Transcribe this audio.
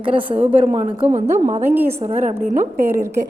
இருக்கிற சிவபெருமானுக்கும் வந்து மதங்கீஸ்வரர் அப்படின்னு பேர் இருக்குது.